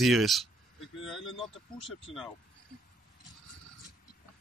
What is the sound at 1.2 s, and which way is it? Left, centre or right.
Speech, centre.